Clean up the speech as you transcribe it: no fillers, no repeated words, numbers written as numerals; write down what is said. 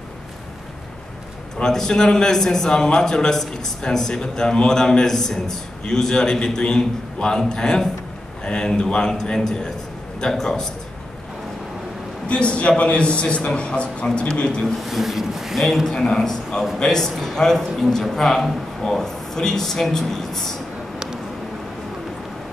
Traditional medicines are much less expensive than modern medicines, usually between 1/10 and 1/20th the cost. This Japanese system has contributed to the maintenance of basic health in Japan for 3 centuries.